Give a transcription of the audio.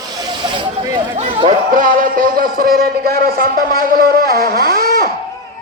వజ్రాల తేజశ్రీ రెడ్డి గారు, సంతమాగులూరు. ఆహా!